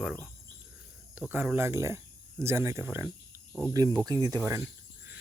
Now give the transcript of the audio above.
পারবো। তো কারো লাগলে জানাইতে পারেন, অগ্রিম বুকিং দিতে পারেন।